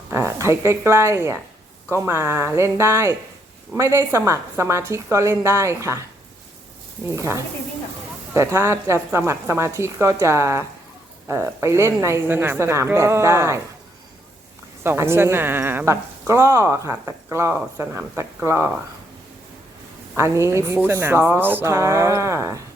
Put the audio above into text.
ใครใกล้ๆอ่ะก็มาเล่นได้ ไม่ได้สมัครสมาชิกก็เล่นได้ค่ะ นี่ค่ะ แต่ถ้าจะสมัครสมาชิกก็จะไปเล่นในสนามแบดได้ สอง อันนี้ สนาม ตะกร้อค่ะ ตะกร้อสนามตะกร้อ อันนี้ฟุตซอลค่ะ